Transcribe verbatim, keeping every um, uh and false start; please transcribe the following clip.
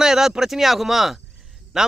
ஏதாவது பிரச்சனை ஆகுமா?